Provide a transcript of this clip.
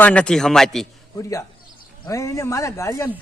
નથી હમાતી. ભૂરિયા, હવે એને મારા ગાડિયા.